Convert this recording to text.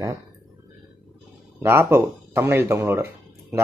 இந்த ஆப்பை thumbnail downloader, இந்த